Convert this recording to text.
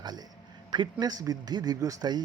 Fitness বৃদ্ধি, দীর্ঘস্থায়ী।